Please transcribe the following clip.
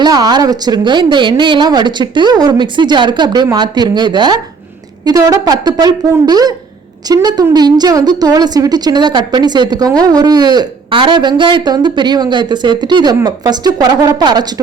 நல்லா ஆற வச்சிருங்க. இந்த எண்ணெயெல்லாம் வடிச்சிட்டு ஒரு மிக்சி ஜாருக்கு அப்படியே மாற்றிருங்க. இதோட 10 பல் பூண்டு, சின்ன துண்டு இஞ்சை வந்து தோலை சீவிட்டு சின்னதாக கட் பண்ணி சேர்த்துக்கோங்க. ஒரு அரை வெங்காயத்தை வந்து பெரிய வெங்காயத்தை சேர்த்துட்டு இதை ஃபஸ்ட்டு கொரகொரப்பாக அரைச்சிட்டு.